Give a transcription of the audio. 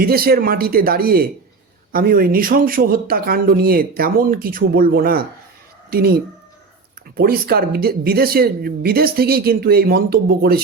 বিদেশের মাটিতে দাঁড়িয়ে আমি ওই নৃশংস হত্যাকাণ্ড নিয়ে তেমন কিছু বলবো না। তিনি পরিষ্কার বিদেশ থেকেই কিন্তু এই মন্তব্য করেছেন।